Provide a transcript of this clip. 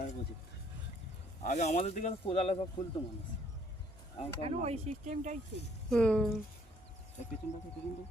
আগে আমাদের দিকে তো কোদালে সব খুলতো মানুষ, এখন সব ওই সিস্টেমটাই ছিল। হুম। পেছনটা।